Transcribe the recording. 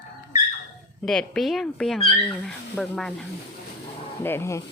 แดดเปรี้ยงเปรี้ยงมานี่นะเบิ่งบ้านเฮาแดดแฮง